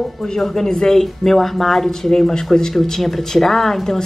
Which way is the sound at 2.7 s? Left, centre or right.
Centre.